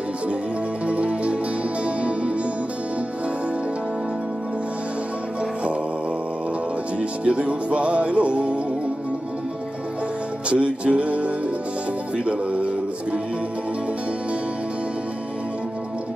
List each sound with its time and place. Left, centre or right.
0.8 s music: right
7.0 s music: right
10.5 s music: right